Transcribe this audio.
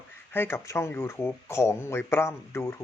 ให้กับช่อง YouTube ของมวยปล้ำดูถูก